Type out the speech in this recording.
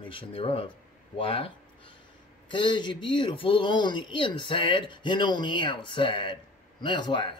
Thereof. Why? 'Cause you're beautiful on the inside and on the outside. That's why.